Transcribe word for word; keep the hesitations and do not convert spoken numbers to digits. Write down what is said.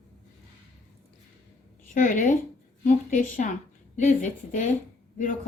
Şöyle muhteşem lezzeti de bir o